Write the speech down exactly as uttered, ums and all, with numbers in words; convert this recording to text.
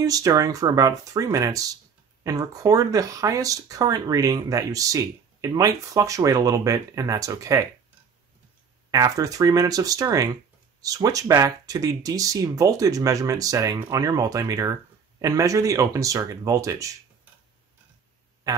Stirring for about three minutes and record the highest current reading that you see. It might fluctuate a little bit, and that's okay. After three minutes of stirring, switch back to the D C voltage measurement setting on your multimeter and measure the open circuit voltage.